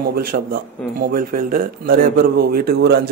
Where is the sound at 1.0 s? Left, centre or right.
Right.